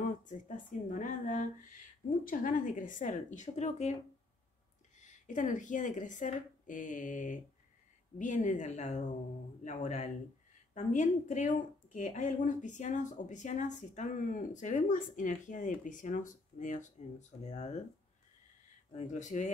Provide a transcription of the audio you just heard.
No se está haciendo nada, muchas ganas de crecer. Y yo creo que esta energía de crecer viene del lado laboral. También creo que hay algunos piscianos o piscianas, se ve más energía de piscianos medios en soledad, o inclusive.